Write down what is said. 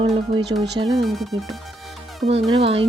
പോയി ചോദിച്ചാൽ നമുക്ക് കിട്ടും. അപ്പോൾ അങ്ങനെ.